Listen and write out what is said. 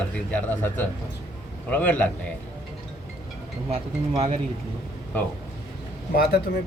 3-4 तासाचं थोडा वेळ लागला आहे. मग आता तुम्ही माघारी घेतली? हो. मग आता तुम्ही.